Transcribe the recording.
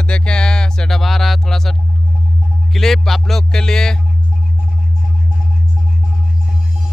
देखे हैं सेटअप आ रहा है, थोड़ा सा क्लिप आप लोग के लिए।